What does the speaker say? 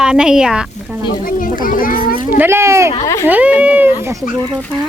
Nahiya. Dali! Siguro ta.